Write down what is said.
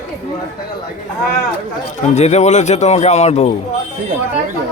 যেতে বলেছে তোমাকে আমার বউ।